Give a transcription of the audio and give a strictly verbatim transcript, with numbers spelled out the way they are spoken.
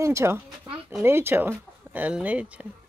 Nicho, Nicho, el Nicho.